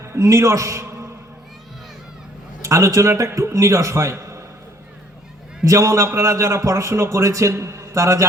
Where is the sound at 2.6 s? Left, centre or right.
Right.